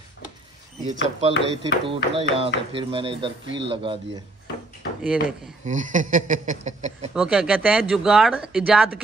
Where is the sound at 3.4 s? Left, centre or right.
Right.